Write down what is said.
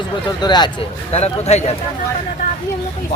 বছর ধরে আছে, তারা কোথায় যাবে?